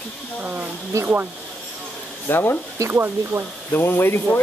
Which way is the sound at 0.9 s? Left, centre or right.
Right.